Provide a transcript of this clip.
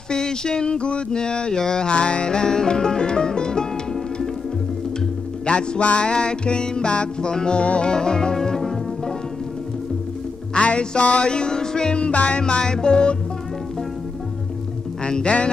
Fishing good near your island. That's why I came back for more. I saw you swim by my boat, and then.